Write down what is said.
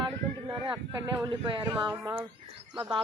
ఆడుకుంటున్నారు, అక్కడనే ఉండిపోయారు. మా అమ్మ మా బాబు.